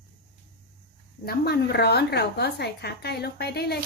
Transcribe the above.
น้ำมันร้อนเราก็ใส่ขาไก่ลงไปได้เลย